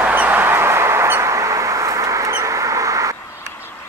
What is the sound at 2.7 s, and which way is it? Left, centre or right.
Vehicle, right.